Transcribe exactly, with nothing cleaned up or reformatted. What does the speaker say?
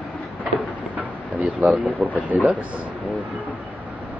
هذه إطلالة الغرفة الديلكس.